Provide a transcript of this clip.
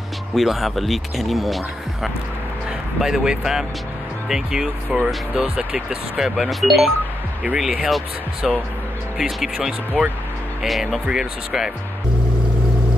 We don't have a leak anymore. Right. By the way, fam, thank you for those that click the subscribe button for me. It really helps. So please keep showing support and don't forget to subscribe.